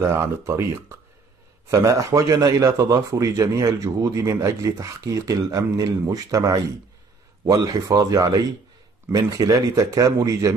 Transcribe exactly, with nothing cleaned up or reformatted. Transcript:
عن الطريق. فما أحوجنا إلى تضافر جميع الجهود من أجل تحقيق الأمن المجتمعي والحفاظ عليه من خلال تكامل جميع.